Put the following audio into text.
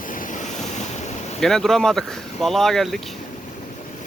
Gene duramadık. Balığa geldik.